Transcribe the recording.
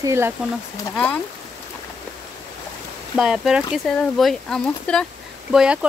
Si la conocerán. Vaya, pero aquí se las voy a mostrar. Voy a